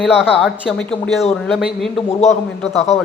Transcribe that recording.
மேலாக ஆட்சி அமைக்க முடியாத ஒரு நிலைமை மீண்டும் உருவாகும் என்ற தகவல்.